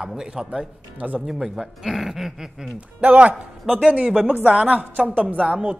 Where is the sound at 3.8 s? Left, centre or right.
Centre.